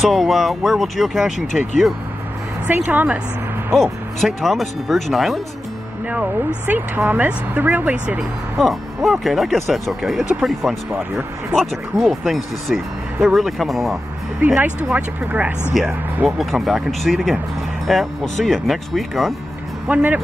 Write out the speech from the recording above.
So, where will geocaching take you? St. Thomas. Oh, St. Thomas in the Virgin Islands? No, St. Thomas, the railway city. Oh, well, okay, I guess that's okay. It's a pretty fun spot here. Lots of cool things to see. They're really coming along. It'd be nice to watch it progress. Yeah, we'll come back and see it again. And we'll see you next week on 1 Minute.